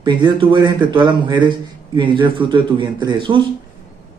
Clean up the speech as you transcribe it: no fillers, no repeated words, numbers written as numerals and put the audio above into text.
Bendita tú eres entre todas las mujeres y bendito es el fruto de tu vientre Jesús.